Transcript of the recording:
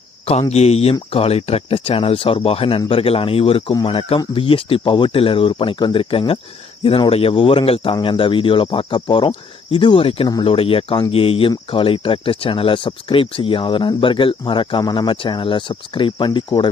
காங்கேயம் காலை tractor channel சார்பாக நண்பர்கள் அனைவருக்கும் வணக்கம். VST power tiller விற்பனைக்கு வந்திருக்கேங்க. இதனுடைய விவரங்கள் தாங்க இந்த வீடியோவில் பார்க்க போகிறோம். இது வரைக்கும் நம்மளுடைய காங்கேயம் காலை டிராக்டர் சேனலை சப்ஸ்கிரைப் செய்யாத நண்பர்கள் மறக்காமல் நம்ம சேனலை சப்ஸ்கிரைப் பண்ணி கூட.